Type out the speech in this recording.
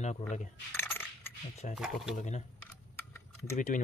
Ena kuribo lage. Acha, etu kot lage na. Etu bi two in